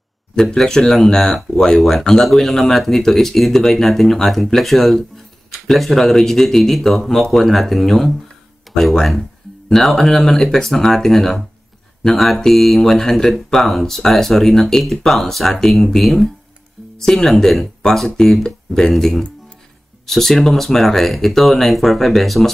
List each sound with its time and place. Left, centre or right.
0.6 s speech: centre